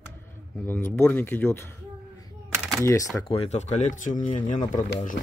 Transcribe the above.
Вот он, сборник идет. Есть такой. Это в коллекцию мне, не на продажу.